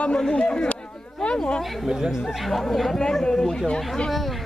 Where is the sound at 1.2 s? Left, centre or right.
Left.